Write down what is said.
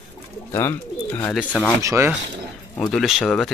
تمام. لسه معاهم شوية، ودول الشبابات.